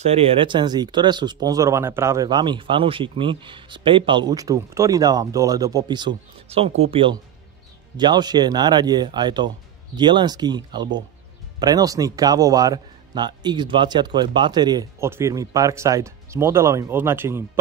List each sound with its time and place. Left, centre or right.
0.0 s speech: right